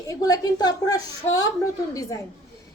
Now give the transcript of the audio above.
এগুলা কিন্তু আপুরা সব নতুন ডিজাইন।